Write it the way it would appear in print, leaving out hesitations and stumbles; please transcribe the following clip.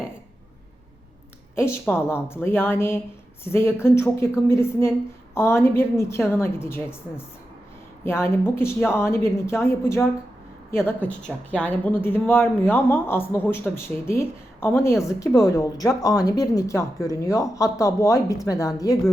Eş bağlantılı, yani size yakın, çok yakın birisinin ani bir nikahına gideceksiniz. Yani bu kişi ya ani bir nikah yapacak ya da kaçacak. Yani bunu dilim varmıyor ama aslında hoş da bir şey değil. Ama ne yazık ki böyle olacak. Ani bir nikah görünüyor. Hatta bu ay bitmeden diye görünüyor.